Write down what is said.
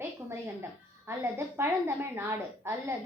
குமரிக்கண்டம் அல்லது பழந்தமிழ் நாடு அல்லது.